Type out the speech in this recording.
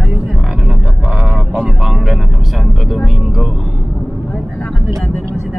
Ano na to, pa Pampanga na to, Santo Domingo. Ay, alakad doon, nandun naman si.